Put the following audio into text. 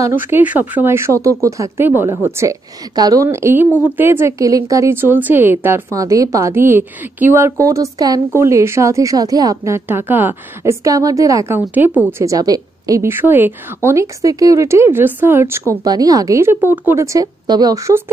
মানুষকে সবসময় সতর্ক থাকতে বলা হচ্ছে, কারণ এই মুহূর্তে যে কেলেঙ্কারি চলছে তার ফাঁদে পা দিয়ে QR code scan করলে সাথে সাথে আপনার টাকা স্ক্যামারদের অ্যাকাউন্টে পৌঁছে যাবে। এই বিষয়ে অনেক security research company আগেই রিপোর্ট করেছে। তবে অস্বস্তি।